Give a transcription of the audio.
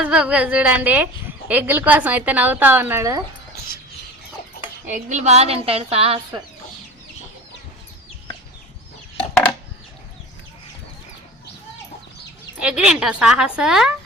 బాబు గారు చూడండి, ఎగ్గుల కోసం అయితే నవ్వుతా ఉన్నాడు. ఎగ్గులు బాగా తింటాడు సాహస్. ఎగ్గు తింటావు సాహస్?